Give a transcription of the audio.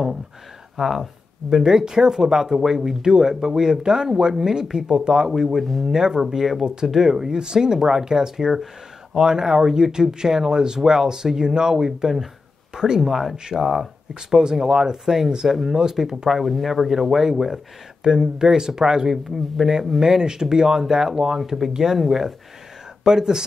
Been very careful about the way we do it, but we have done what many people thought we would never be able to do. You've seen the broadcast here on our YouTube channel as well, so you know we've been pretty much exposing a lot of things that most people probably would never get away with. Been very surprised we've been managed to be on that long to begin with. But at the